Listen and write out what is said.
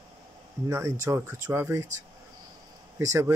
Not entitled to have it. He said, well,